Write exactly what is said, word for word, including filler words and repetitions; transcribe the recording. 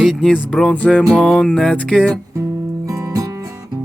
Мідні з бронзи монетки.